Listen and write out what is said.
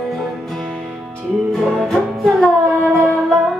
嘟啦啦啦啦啦。